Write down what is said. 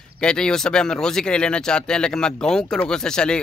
कहते हैं यूसुफ भाई हम रोज़ी के लिए लेना चाहते हैं, लेकिन मैं गाँव के लोगों से चले।